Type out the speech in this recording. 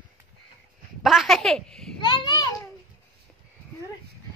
Bye.